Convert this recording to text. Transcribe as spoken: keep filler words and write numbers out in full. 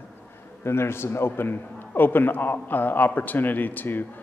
Then there's an open, open uh, opportunity to.